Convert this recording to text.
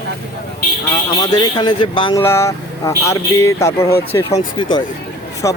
আমাদের এখানে যে বাংলা, আরবি, তারপর হচ্ছে সংস্কৃত, সব।